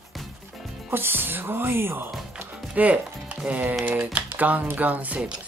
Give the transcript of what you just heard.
これすごいよ。で、ガンガンセイバー。